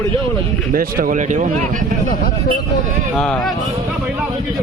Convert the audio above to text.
Best quality હો મિત્રો. હા.